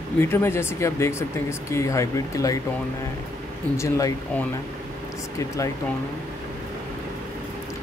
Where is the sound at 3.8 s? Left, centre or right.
Centre.